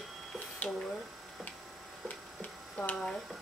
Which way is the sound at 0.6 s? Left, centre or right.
Centre.